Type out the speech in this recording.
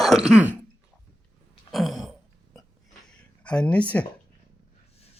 Annesi.